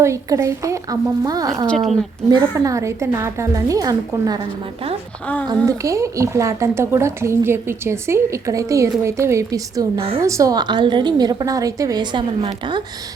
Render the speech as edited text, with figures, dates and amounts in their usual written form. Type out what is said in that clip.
ఇక్కడైతే అమ్మమ్మ మిరపనారైతే నాటాలని అనుకున్నారనమాట. అందుకే ఈ ప్లాట్ అంతా కూడా క్లీన్ చేపించేసి ఇక్కడైతే ఎరువు అయితే వేపిస్తూ ఉన్నారు. సో ఆల్రెడీ మిరపనార అయితే వేసామన్నమాట.